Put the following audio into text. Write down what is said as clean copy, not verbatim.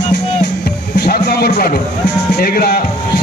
7 নম্বর platoon Egra.